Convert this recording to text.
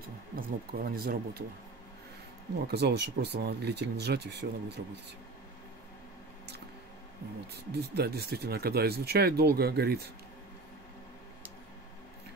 На кнопку, она не заработала. Ну, оказалось, что просто надо длительно нажать, и все, она будет работать. Вот. Да, действительно, когда излучает долго, горит.